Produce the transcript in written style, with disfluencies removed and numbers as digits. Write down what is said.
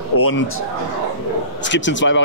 Und es gibt es in zwei